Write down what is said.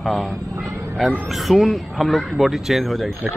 हाँ, and soon हम लोग की बॉडी चेंज हो जाएगी।